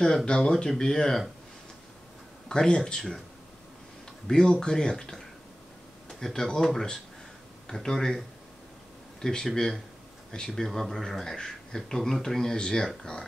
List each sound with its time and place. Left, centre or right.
0.0 s speech: centre
2.4 s speech: centre
4.3 s speech: centre
9.2 s speech: centre
10.5 s speech: centre